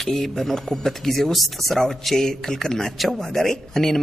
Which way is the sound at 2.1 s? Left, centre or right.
Centre.